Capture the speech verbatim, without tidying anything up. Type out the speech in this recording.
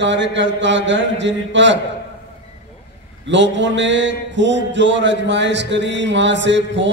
कार्यकर्तागण जिन पर लोगों ने खूब जोर आजमाइश करी, वहां से फोन।